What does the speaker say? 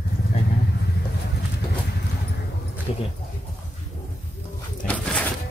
Đây nhá. Kia kìa.